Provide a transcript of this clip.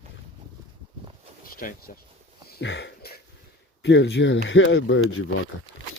Szczęściarz. Pierdziele, będzie baka.